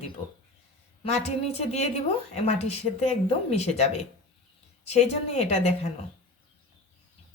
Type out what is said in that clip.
দিব, মাটির নিচে দিয়ে দিব, মাটির সাথে একদম মিশে যাবে, সেই জন্যই এটা দেখানো।